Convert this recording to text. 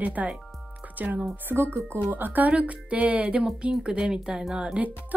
れたい。こちらのすごくこう明るくて、でもピンクでみたいなレッド。